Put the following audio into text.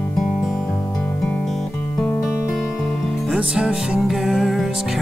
As her fingers